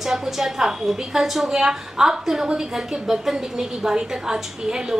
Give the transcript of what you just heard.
बचा कुचा था वो भी खर्च हो गया। अब तो लोगों के घर के बर्तन बिकने की बारी तक आ चुकी है। लोग।